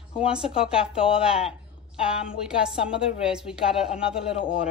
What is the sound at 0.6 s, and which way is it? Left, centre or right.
Speech, centre.